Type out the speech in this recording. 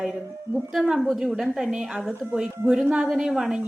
ഗുപ്തൻ നമ്പൂതിരി ഉടൻ തന്നെ അകത്തുപോയി ഗുരുനാഥനെ വണങ്ങി.